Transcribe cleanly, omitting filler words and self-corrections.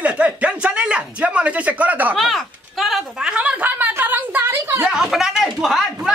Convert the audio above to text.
लेतै, टेंशन नहीं ले, जे मन छै से कर दह। हां कर दो। हमर घर में त रंगदारी कर। ले अपना नहीं तू हाथ।